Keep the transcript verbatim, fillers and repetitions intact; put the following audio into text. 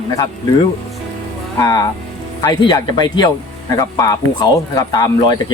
นะครับ หรือ อ่าใครที่อยากจะไปเที่ยวนะครับป่าภูเขานะครับตามรอยตะเข็บ